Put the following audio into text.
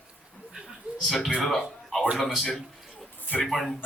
Sir, trailer आवडला नसेल तरी पण.